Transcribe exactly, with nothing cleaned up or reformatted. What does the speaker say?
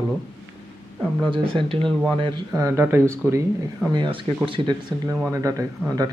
হলো আমরা যে সেন্টিনেল ওয়ানের ডাটা ইউজ করি, আমি আজকে করছি সেন্টিনেল ওয়ানের ডাটা ডাটা।